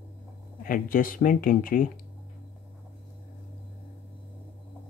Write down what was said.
Adjustment entry.